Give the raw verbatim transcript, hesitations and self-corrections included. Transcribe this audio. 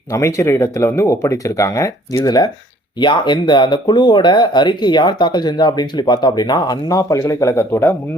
அமைச்சரிடத்துல வந்து ஒப்படைச்சிருக்காங்க. இதில் யா எந்த அந்த குழுவோட அறிக்கை யார் தாக்கல் செஞ்சா அப்படின்னு சொல்லி பார்த்தோம் அப்படின்னா, அண்ணா பல்கலைக்கழகத்தோட முன்னாள்.